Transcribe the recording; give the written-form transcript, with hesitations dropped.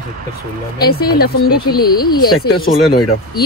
Sector 16 में ऐसे लफंगों के लिए ये सेक्टर 16 नोएडा।